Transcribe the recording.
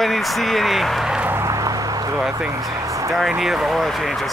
I need to see any. Oh, I think it's in dire need of an oil change.